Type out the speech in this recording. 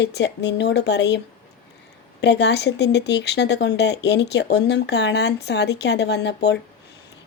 വെച്ച് നിന്നോട് പറയും. പ്രകാശത്തിന്റെ തീക്ഷ്ണത കൊണ്ട് എനിക്ക് ഒന്നും കാണാൻ സാധിക്കാതെ വന്നപ്പോൾ.